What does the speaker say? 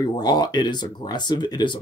Raw. It is aggressive. It is